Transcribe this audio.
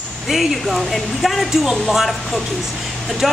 There you go. And we got to do a lot of cookies. The